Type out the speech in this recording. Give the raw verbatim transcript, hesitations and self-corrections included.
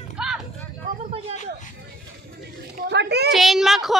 Chain में खो।